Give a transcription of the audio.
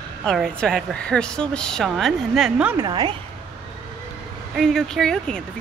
All right, so I had rehearsal with Sean, and then Mom and I are gonna go karaoke at the